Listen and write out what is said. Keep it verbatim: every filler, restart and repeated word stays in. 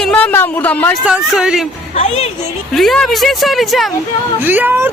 İnmem ben buradan, baştan söyleyeyim. Hayır, geri. Rüya, bir şey söyleyeceğim. Rüya orada.